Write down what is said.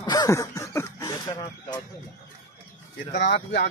इतना भी।